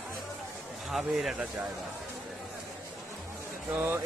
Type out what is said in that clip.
ভাবের একটা জায়গা। তো।